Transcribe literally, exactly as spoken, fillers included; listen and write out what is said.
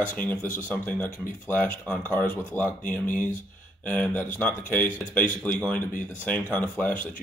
Asking if this is something that can be flashed on cars with locked D M Es, and that is not the case. It's basically going to be the same kind of flash that you